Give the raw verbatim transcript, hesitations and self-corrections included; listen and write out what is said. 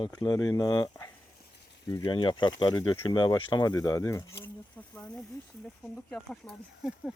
Yapraklarına Gürgen yaprakları dökülmeye başlamadı daha, değil mi? Yaprakları ne değil, şimdi fındık yaprakları.